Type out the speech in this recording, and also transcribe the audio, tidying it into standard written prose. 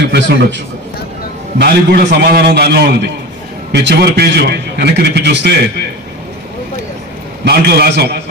ప్రశ్న ఉండొచ్చు, దానికి కూడా సమాధానం దానిలో ఉంది. మీ చివరి పేజీ వెనక్కి తిప్పి చూస్తే దాంట్లో రాసాం.